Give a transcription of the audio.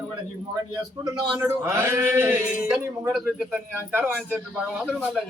కూడా నీకు మొగని చేసుకుంటున్నావు అన్నాడు. ఇంకా నీ ముంగడ చూపిస్తాను నీ అంకారం అని చెప్పి భగవంతుడు మళ్ళీ.